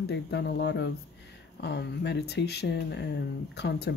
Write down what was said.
They've done a lot of meditation and